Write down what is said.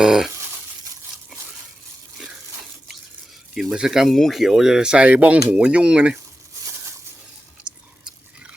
กิ๋นไปสักกำ งูเขียวจะใส่บ้องหูยุ่งเลยนี่